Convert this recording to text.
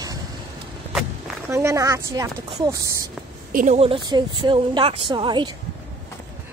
I'm gonna actually have to cross in order to film that side.